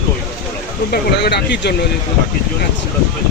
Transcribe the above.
রবিবার খোলা থাকে। রোববার খোলা থাকবে রাখির জন্য যেহেতু। রাখির জন্য আমরা।